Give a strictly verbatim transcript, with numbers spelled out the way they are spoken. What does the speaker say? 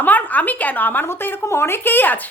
আমার আমি কেন, আমার মতো এরকম অনেকেই আছে।